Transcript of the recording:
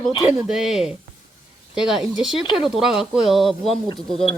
못했는데 제가 이제 실패로 돌아갔고요. 무한모드 도전을.